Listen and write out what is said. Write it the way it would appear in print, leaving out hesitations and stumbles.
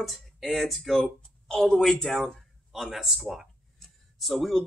And go all the way down on that squat. So we will